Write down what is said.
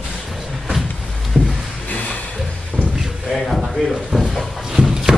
Venga, tranquilo.